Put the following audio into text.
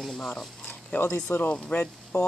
In the model. Okay, all these little red balls.